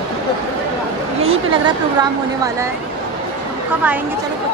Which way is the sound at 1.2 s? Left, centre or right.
Centre.